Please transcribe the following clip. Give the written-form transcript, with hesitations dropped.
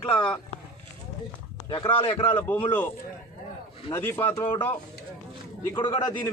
ఇట్లా ఎకరాల ఎకరాల భూములు నదీపాతం అవడం, ఇక్కడ కూడా దీని.